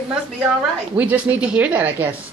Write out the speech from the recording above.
It must be all right. We just need to hear that, I guess.